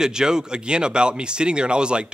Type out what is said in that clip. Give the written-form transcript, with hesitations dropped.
A joke again about me sitting there and I was like,